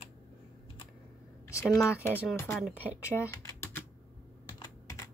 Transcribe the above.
So in my case, I'm going to find a picture.